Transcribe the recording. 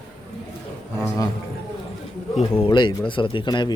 ഈ ഹോളേ ഇവിടെ ശ്രദ്ധിക്കണേ.